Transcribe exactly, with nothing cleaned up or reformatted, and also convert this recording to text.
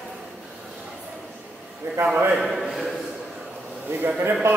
Bé, Carla, bé. Vinga, que anem per